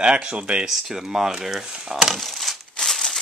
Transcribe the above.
Actual base to the monitor.